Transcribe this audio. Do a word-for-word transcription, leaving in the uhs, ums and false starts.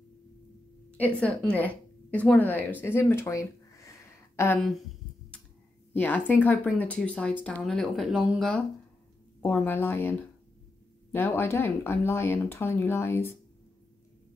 It's a, nah, it's one of those. It's in between. Um, yeah, I think I bring the two sides down a little bit longer. Or am I lying? No, I don't. I'm lying. I'm telling you lies.